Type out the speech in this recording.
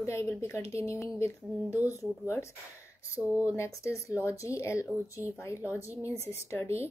Today I will be continuing with those root words. So next is logy, L-O-G-Y. Logy means study.